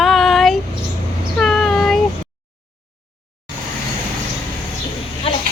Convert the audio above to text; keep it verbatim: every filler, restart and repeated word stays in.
Hi hi.